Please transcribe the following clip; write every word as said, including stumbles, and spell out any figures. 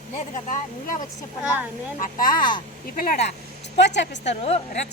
లేదు కదా, నువ్వే వచ్చి చెప్పాలా? అట్టా ఈ పిల్లాడా పోచి చేపిస్తారు.